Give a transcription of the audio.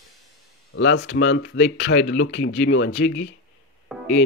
Last month, they tried looking Jimmy Wanjigi in